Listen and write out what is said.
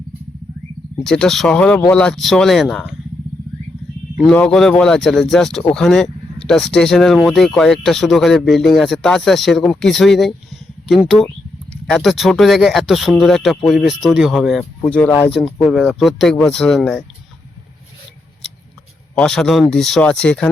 যেটা শহরও বলা চলে না, নগরে বলা চলে। জাস্ট ওখানে একটা স্টেশনের মধ্যেই কয়েকটা শুধু খালি বিল্ডিং আছে, তাছাড়া সেরকম কিছুই নেই। কিন্তু এত ছোট জায়গায় এত সুন্দর একটা পরিবেশ তৈরি হবে, পুজোর আয়োজন করবে প্রত্যেক বছরের ন্যায়। অসাধারণ দৃশ্য আছে এখানে।